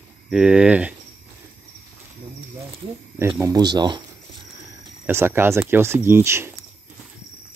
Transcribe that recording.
É bambuzal. Essa casa aqui é o seguinte.